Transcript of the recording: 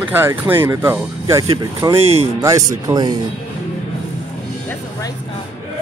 Look how he clean it though. You gotta keep it clean, nice and clean. That's a race car.